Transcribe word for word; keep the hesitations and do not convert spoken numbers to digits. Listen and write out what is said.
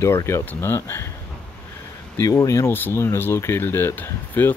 Dark out tonight. The Oriental Saloon is located at fifth.